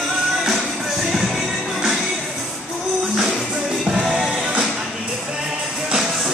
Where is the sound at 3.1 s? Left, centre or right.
Centre.